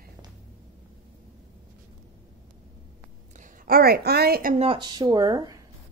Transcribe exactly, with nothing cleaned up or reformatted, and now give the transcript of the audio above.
All right, I am not sure.